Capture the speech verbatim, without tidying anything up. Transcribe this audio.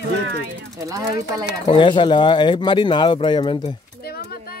Con esa le va, es marinado previamente. Te va a matar.